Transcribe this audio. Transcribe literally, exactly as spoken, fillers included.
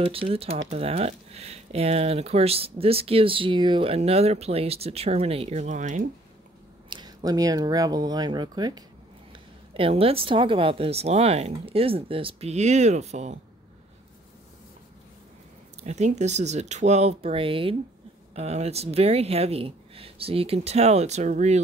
To the top of that. And of course, this gives you another place to terminate your line. Let me unravel the line real quick. And let's talk about this line. Isn't this beautiful? I think this is a twelve braid. Um, it's very heavy, so you can tell it's a really